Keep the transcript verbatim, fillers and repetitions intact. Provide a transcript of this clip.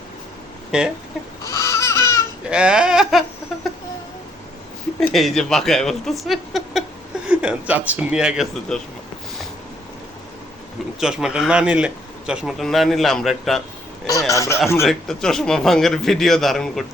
হ্যাঁ, এই যে বাঁকায় বলতেছে, চাচু নিয়ে গেছে চশমা। চশমাটা না নিলে চশমাটা না নিলে আমরা একটা হ্যাঁ, আমরা আমরা একটা চশমা ভাঙার ভিডিও ধারণ করতে।